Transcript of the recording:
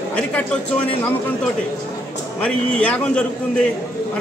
అరికట్టవచ్చు అనే నమ్మకంతో మరి ఈ యాగం జరుగుతుంది.